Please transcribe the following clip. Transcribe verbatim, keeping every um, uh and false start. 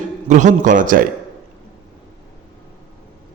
গ্রহণ করা যায়।